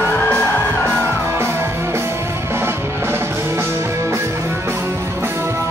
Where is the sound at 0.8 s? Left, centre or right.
Right.